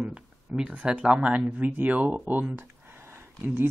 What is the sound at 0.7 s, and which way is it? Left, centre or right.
Speech, centre.